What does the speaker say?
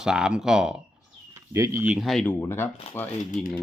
3ก็ เดี๋ยวจะยิงให้ดูนะครับ ว่าเอ๊ะยิงยัง